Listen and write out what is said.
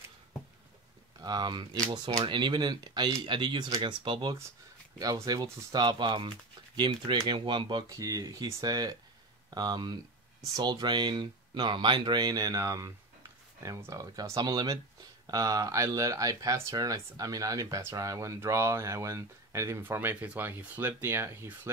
Evilswarm, and even in I did use it against spellbooks. I was able to stop game 3 against one book. He said Soul Drain, no, Mind Drain, and what's that like Summon Limit. I passed turn. I mean, I didn't pass turn. I went draw and I went anything before main phase one. He flipped.